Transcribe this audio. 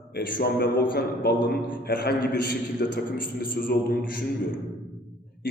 Şu an ben Volkan Ballı'nın herhangi bir şekilde takım üstünde sözü olduğunu düşünmüyorum.